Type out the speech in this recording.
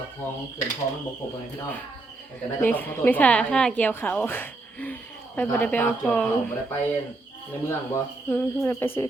ຂອງເຄື່ອງຂອງมันบ่ครบพ่อแม่พี่น้อง แต่จั่งใดก็ต้องขอโทษ แม่ค้า ขออภัย ค่าเกี่ยวข้าว ไปบ่ได้ไปเอาของ บ่ได้ไปในเมืองบ่? บ่ได้ไปซื้อ